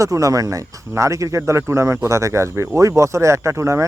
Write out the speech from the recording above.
Tournament নাই, নারী cricket দলের টুর্নামেন্ট কোথা থেকে আসবে? ওই বছরে একটা টুর্নামেন্ট।